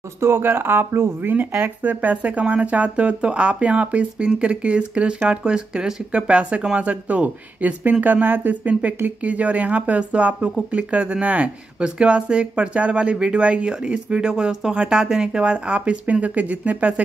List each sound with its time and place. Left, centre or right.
0.2 s speech: right
1.8 s speech: right